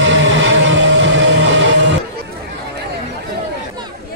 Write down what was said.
(no speech)